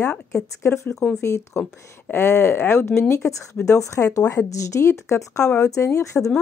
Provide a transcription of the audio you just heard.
كتكرف لكم في يدكم. عاود مني كتبداو في خيط واحد جديد كتلقاو عاوتاني الخدمة.